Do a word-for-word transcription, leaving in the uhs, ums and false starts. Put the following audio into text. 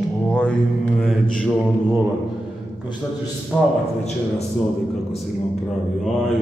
Ajme, John Volan. Pa šta ćeš spavat večeras ovdje kako si napravio? Aj.